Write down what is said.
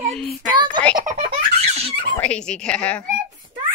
Crazy girl.